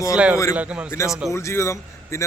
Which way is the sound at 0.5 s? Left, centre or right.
Centre.